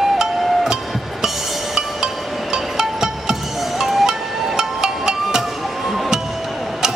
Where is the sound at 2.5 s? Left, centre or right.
Centre.